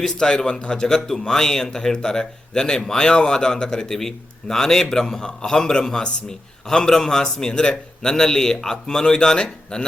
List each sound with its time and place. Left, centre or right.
0.0 s speech: centre